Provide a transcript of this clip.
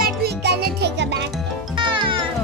We're gonna take a bath.